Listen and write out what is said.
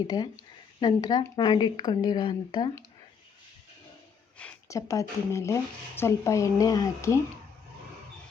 ಇದೆ. ನಂತರ ಮಾಡಿಟ್ಕೊಂಡಿರೋ ಅಂಥ ಚಪಾತಿ ಮೇಲೆ ಸ್ವಲ್ಪ ಎಣ್ಣೆ ಹಾಕಿ.